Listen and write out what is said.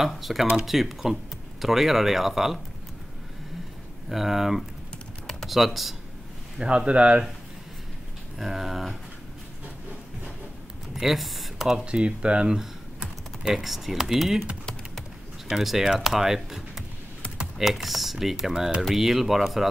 Så kan man typ kontrollera det i alla fall. Så att vi hade där f av typen x till y. Så kan vi säga type x lika med real bara för.